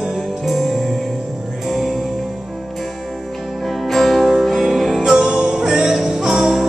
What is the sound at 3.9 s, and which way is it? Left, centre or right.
Music, centre.